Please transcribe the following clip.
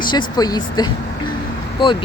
Щось поїсти.